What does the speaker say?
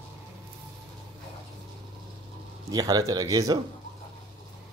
دي حالات الأجهزة.